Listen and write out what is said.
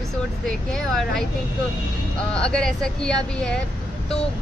Episodes देखे हैं और I think अगर ऐसा किया भी है तो।